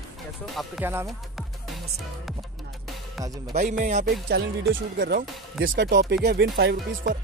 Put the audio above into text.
कैसे हो? आपका क्या नाम है? नाजिम भाई। मैं यहाँ पे एक challenge video shoot कर रहा हूँ जिसका टॉपिक है win 5 rupees for.